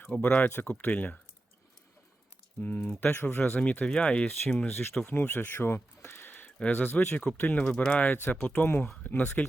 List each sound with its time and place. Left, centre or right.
0.1 s speech: left
2.6 s speech: left
3.5 s speech: left
5.0 s speech: left
7.6 s speech: centre
8.6 s speech: left
9.0 s speech: left